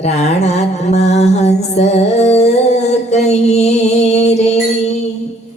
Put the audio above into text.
પ્રાણાત્મા હંસ કહીએ રે.